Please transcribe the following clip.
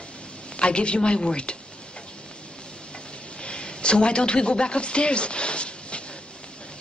I give you my word. So why don't we go back upstairs?